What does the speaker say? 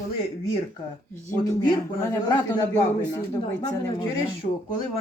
Коли Вірка, от Вірку У мене брат на називали всегда Білорусі бабина. добитися не може. Через що, коли вона